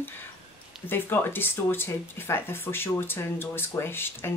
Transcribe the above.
They've got a distorted effect, they're foreshortened or squished, and